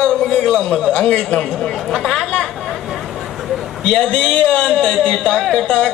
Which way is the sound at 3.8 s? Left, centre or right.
Centre.